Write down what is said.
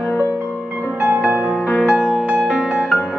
(no speech)